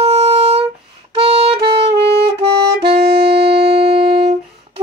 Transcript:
(no speech)